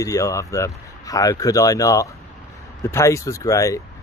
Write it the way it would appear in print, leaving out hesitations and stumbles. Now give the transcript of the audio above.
Video of them. How could I not? The pace was great.